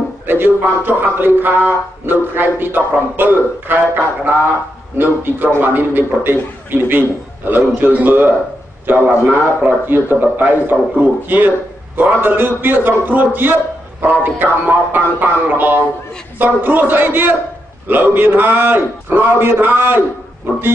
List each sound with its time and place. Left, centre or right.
0.3 s a man's voice: right